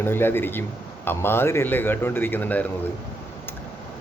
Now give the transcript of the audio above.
ഇല്ലാതിരിക്കും, അമ്മാതിരിയല്ലേ കേട്ടുകൊണ്ടിരിക്കുന്നുണ്ടായിരുന്നത്.